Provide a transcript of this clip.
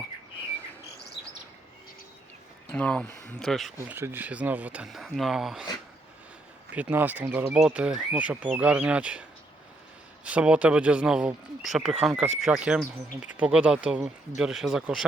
No, też kurczę, dzisiaj znowu ten na 15 do roboty, muszę poogarniać. W sobotę będzie znowu przepychanka z psiakiem. Pogoda, to biorę się za koszenie.